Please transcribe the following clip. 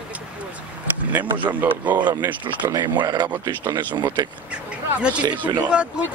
Не можам да одговорам нешто што не е моја работа и што не сум во тек. Значи се купуваат блокови.